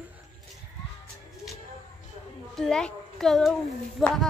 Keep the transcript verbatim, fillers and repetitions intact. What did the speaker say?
Black color. Wow.